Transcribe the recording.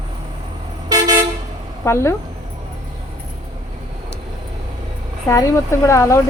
పళ్ళు. శారీ మొత్తం కూడా ఆల్ ఓవర్.